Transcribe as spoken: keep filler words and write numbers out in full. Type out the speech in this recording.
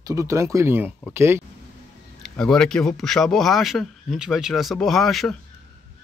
Tudo tranquilinho, ok? Agora aqui eu vou puxar a borracha, a gente vai tirar essa borracha.